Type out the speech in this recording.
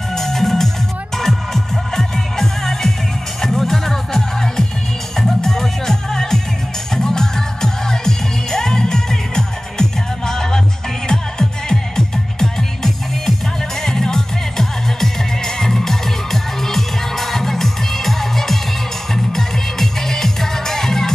रोशन है, रोशन, रोशन।